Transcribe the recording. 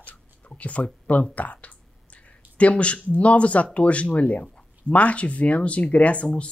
O que foi plantado. Temos novos atores no elenco. Marte e Vênus ingressam no